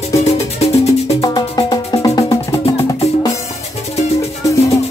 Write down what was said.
(no speech)